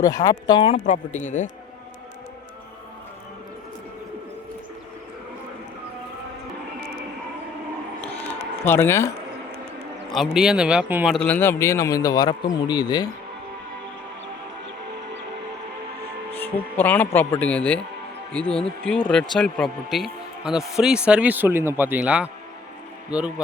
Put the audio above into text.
ஒரு ஹாப்டான ப்ராப்பர்ட்டிங்க இது. பாருங்கள், அப்படியே அந்த வேப்ப மரத்துலேருந்து அப்படியே நம்ம இந்த வரப்பு முடியுது. சூப்பரான ப்ராப்பர்ட்டிங்க இது. இது வந்து pure red soil property. அந்த ஃப்ரீ சர்வீஸ் சொல்லியிருந்தோம் பார்த்தீங்களா, இது வரைக்கும்.